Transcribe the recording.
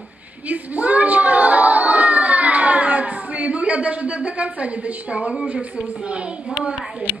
Испачкана. Молодцы. Ну, я даже до конца не дочитала, вы уже все узнали. Молодцы.